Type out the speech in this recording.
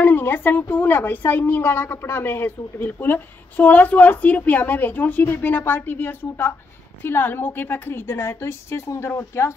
नहीं है, संटून है भाई, शाइनिंग वाला कपड़ा में है सूट बिल्कुल। 1680 रुपया में भेजो सी बेबे ना party wear suit फिलहाल मौके पे खरीदना है तो इससे सुंदर और क्या।